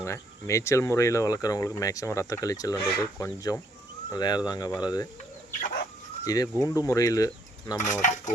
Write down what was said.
மேய்ச்சல் முறையில் வளர்க்குறவங்களுக்கு மேக்ஸிமம் ரத்த கழிச்சல்ன்றது கொஞ்சம் ரேர் தாங்க வர்றது. இதே கூண்டு முறையில் நம்ம.